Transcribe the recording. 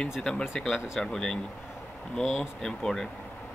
सितंबर से class start हो जाएंगी। Most important.